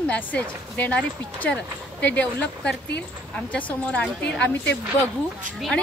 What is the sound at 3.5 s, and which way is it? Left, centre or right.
Speech, centre.